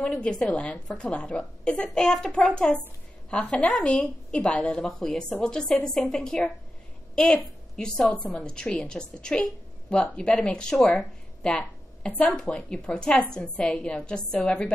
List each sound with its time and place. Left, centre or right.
0.0 s a woman's voice: centre
12.1 s a woman's voice: centre